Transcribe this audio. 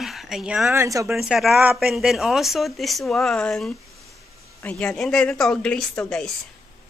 Ayan, sobrang sarap. And then also this one. Ayan, and then ito, glaze to, guys.